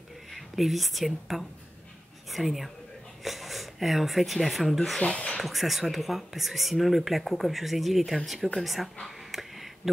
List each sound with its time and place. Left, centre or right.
0.3 s speech: centre
5.0 s speech: left
5.4 s speech: centre
9.0 s a sound: centre